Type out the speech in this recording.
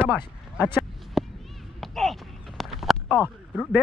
शाबाश, अच्छा।